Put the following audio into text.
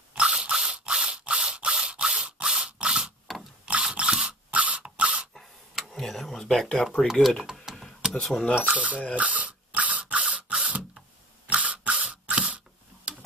Yeah, that one's backed out pretty good. This one not so bad.